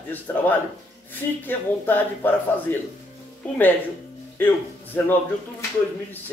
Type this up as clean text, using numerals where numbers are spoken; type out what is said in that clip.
Desse trabalho, fique à vontade para fazê-lo. O médium, eu, 19 de outubro de 2006.